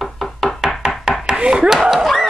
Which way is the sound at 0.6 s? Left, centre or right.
Centre.